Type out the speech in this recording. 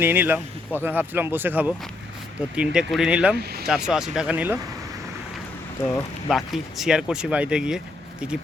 নিয়ে নিলাম। প্রথমে ভাবছিলাম বসে খাবো, তো 3টে 20 নিলাম, 480 টাকা নিল। তো বাকি শেয়ার করছি বাড়িতে গিয়ে কী কী।